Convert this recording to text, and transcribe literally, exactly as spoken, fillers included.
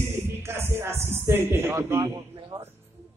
Significa ser asistente ejecutivo?